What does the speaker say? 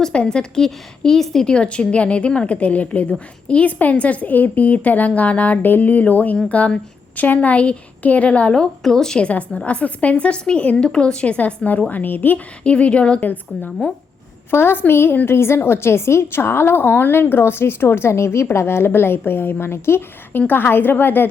స్పెన్సర్కి ఈ స్థితి వచ్చింది అనేది మనకు తెలియట్లేదు. ఈ స్పెన్సర్స్ ఏపీ, తెలంగాణ, ఢిల్లీలో ఇంకా చెన్నై, కేరళలో క్లోజ్ చేసేస్తున్నారు. అసలు స్పెన్సర్స్ని ఎందుకు క్లోజ్ చేసేస్తున్నారు అనేది ఈ వీడియోలో తెలుసుకుందాము. First main reason వచ్చేసి చాలా online grocery stores అనేవి ఇప్పుడు అవైలబుల్ అయిపోయాయి మనకి. ఇంకా హైదరాబాద్.